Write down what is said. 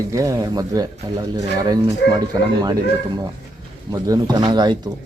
ಮದುವೆ ಎಲ್ಲ ಅಲ್ಲಿ ಅರೇಂಜ್ಮೆಂಟ್ ಮಾಡಿ ಚೆನ್ನಾಗಿ ಮಾಡಿದರು ತುಂಬ. ಮದುವೆನೂ ಚೆನ್ನಾಗಾಯಿತು.